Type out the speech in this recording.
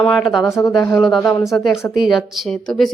আমার একটা দাদার সাথে দেখা হলো, দাদা আমাদের সাথে একসাথেই যাচ্ছে। তো বেশি।